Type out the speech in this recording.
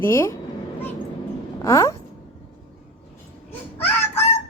ఇది? ఆ?